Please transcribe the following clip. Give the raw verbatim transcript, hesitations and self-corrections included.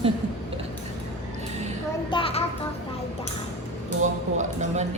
Punta ako kay Dad. Tuwang-tuwa naman.